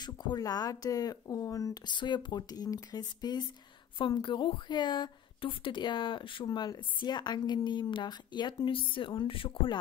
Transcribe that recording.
Schokolade und Sojaprotein Crispies. Vom Geruch her duftet er schon mal sehr angenehm nach Erdnüsse und Schokolade.